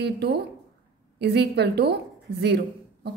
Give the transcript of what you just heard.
C2 is equal to 0.